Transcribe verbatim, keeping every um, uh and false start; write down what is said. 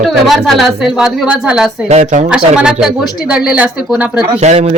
व्यवहार झाला असेल, वादविवाद झाला असेल, काय चांगलं कार्यक्रम अशा मनात त्या गोष्टी दडलेल्या असतील कोणाप्रती. शाळेमध्ये.